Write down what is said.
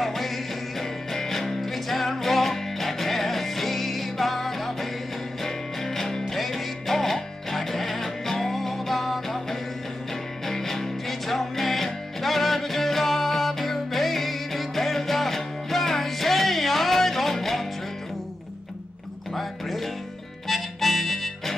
Way. We can walk, I can't see by the way. Baby, talk, I can't know by the way. Teach me that I love you, baby. Tell the I say I don't want you to cook my bread.